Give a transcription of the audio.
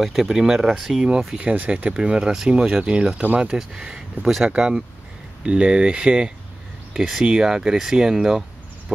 Este primer racimo, fíjense, este primer racimo ya tiene los tomates. Después acá le dejé que siga creciendo.